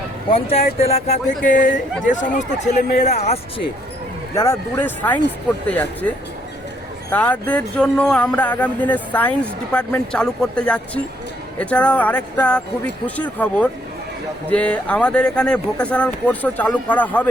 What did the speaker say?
পঞ্চায়েত এলাকা থেকে যে সমস্ত ছেলেমেয়েরা আসছে, যারা দূরে সায়েন্স পড়তে যাচ্ছে, তাদের জন্য আমরা আগামী দিনে সায়েন্স ডিপার্টমেন্ট চালু করতে যাচ্ছি। এছাড়াও আরেকটা খুবই খুশির খবর যে আমাদের এখানে ভোকেশনাল কোর্সও চালু করা হবে।